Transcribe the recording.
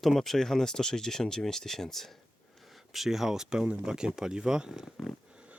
To ma przejechane 169 tysięcy. Przyjechało z pełnym bakiem paliwa.